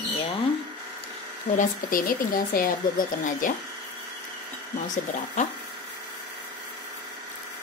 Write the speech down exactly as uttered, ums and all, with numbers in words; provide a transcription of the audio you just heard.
Ya, udah seperti ini, tinggal saya buat-buatkan aja mau seberapa.